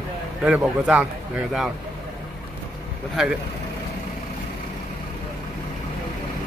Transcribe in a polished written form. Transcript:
Đây là bộ cửa dao, đây là dao. Rất hay đấy.